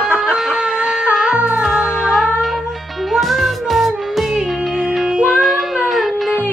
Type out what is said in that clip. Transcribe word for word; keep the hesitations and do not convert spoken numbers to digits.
我问你，我问你。